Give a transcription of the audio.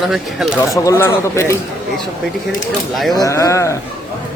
রসগোল্লার মতো পেটি। এইসব পেটি খেলে কিরকম লাগে বলতো? হ্যাঁ।